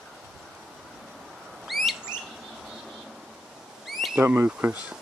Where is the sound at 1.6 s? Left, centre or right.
Centre.